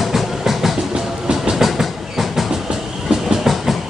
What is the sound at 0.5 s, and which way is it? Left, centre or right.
Music, centre.